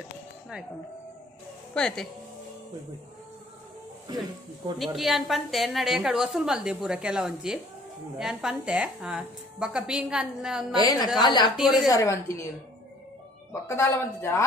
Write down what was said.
ಆಯ್ಕೊಂಡು ಪೋಯ್ತೆ. ನಿಕ್ಕಿ ಯಾನ್ ಪಂತೆ ಎನ್ನಡೆ ಕಡೆ ವಸೂಲ್ ಮಲ್ದೆ ಪೂರ ಕೆಲವೊಂಜಿ ಯಾನ್ ಪಂತೆ. ಬೊಕ್ಕ ಪೀಂಗನ್ ಏನ ಖಾಲಿ 10 ಸಾರಿ ಬಂತಿ ನೀರು ಬೊಕ್ಕದಾಲ ಬಂತಿದ್ದ.